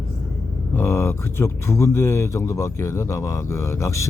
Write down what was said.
그쪽 두 군데 정도밖에는 아마 그 낚시.